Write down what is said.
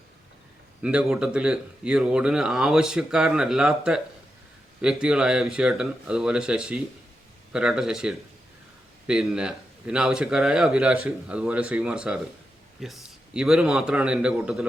എന്റെ കൂട്ടത്തിൽ ഈ റോഡിന് ആവശ്യക്കാരനല്ലാത്ത വ്യക്തികളായ വിശ്വേട്ടൻ, അതുപോലെ ശശി, പെരാട്ട ശശിയേട്ടൻ, പിന്നെ ആവശ്യക്കാരായ അഭിലാഷ്, അതുപോലെ ശ്രീകുമാർ സാറ്, ഇവർ മാത്രമാണ് എന്റെ കൂട്ടത്തിൽ.